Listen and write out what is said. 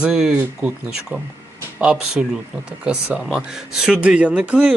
З кутничком. Абсолютно така сама. Сюди я не клею.